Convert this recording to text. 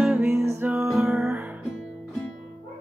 Heaven's door.